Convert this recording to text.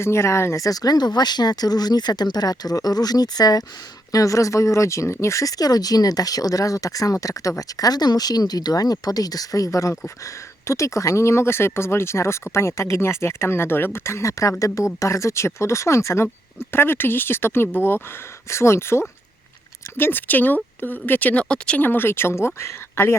Nierealne, ze względu właśnie na te różnice temperatur, różnice w rozwoju rodzin. Nie wszystkie rodziny da się od razu tak samo traktować. Każdy musi indywidualnie podejść do swoich warunków. Tutaj, kochani, nie mogę sobie pozwolić na rozkopanie tak gniazd jak tam na dole, bo tam naprawdę było bardzo ciepło do słońca. No, prawie 30 stopni było w słońcu, więc w cieniu, wiecie, no od cienia może i ciągło, ale ja